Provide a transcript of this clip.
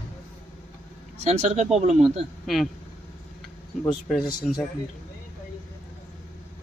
सेन्सरकै problem हो त। Boost pressure sensor.